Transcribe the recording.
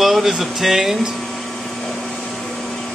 Load is obtained.